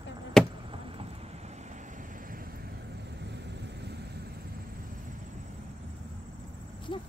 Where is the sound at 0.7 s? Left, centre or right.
Right.